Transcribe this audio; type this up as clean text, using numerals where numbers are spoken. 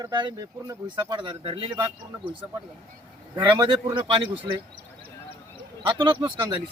डाळिंब हे पूर्ण भुईसपाट झाले, धरलेली बाग पूर्ण भुईसपाट झाली, घरामध्ये पूर्ण पाणी घुसले, आतूनच नुकसान झाली.